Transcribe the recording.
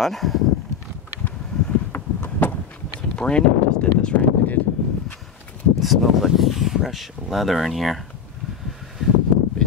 It's brand new. Just did this, right? I did. It smells like fresh leather in here.